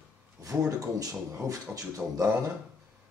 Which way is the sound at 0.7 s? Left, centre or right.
Right.